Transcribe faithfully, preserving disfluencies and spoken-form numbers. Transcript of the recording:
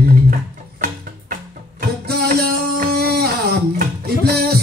Pugayam, i-bless.